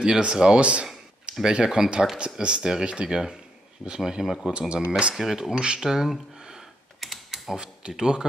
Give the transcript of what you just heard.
Ihr das raus, welcher Kontakt ist der richtige? Müssen wir hier mal kurz unser Messgerät umstellen auf die Durchgangsspannung.